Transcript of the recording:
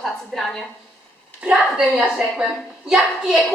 Tacy dranie. Prawdę ja rzekłem, jak piekło.